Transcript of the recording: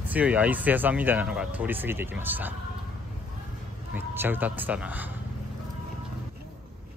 強いアイス屋さんみたいなのが通り過ぎていきました。めっちゃ歌ってたな。